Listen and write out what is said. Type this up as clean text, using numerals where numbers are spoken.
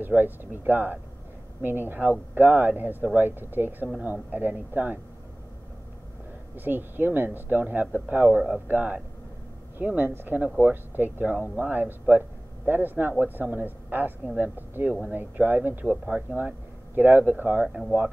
Rights to be God, meaning how God has the right to take someone home at any time. You see, humans don't have the power of God. Humans can, of course, take their own lives, but that is not what someone is asking them to do when they drive into a parking lot, get out of the car, and walk.